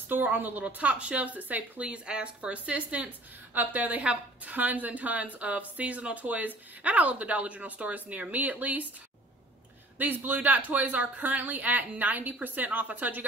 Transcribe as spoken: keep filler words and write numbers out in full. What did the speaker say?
Store on the little top shelves that say please ask for assistance. Up there they have tons and tons of seasonal toys at all of the Dollar General stores near me at least. These Blue Dot toys are currently at ninety percent off. I told you guys.